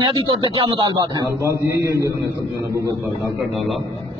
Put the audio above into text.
बुनियादी तौर पर क्या मुतालबात हैं? मुतालबात यही है कि उन्होंने ख़त्म नबूवत पर डाका डाला।